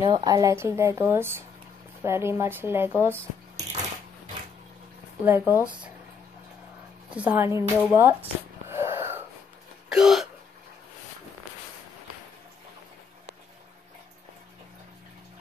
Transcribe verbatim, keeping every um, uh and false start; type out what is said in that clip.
No, I like Legos. Very much Legos. Legos. Designing robots. God.